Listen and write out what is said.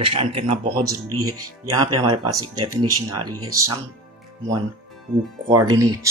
Understand करना बहुत ज़रूरी है। यहाँ पे हमारे पास एक डेफिनेशन आ रही है, someone who coordinates.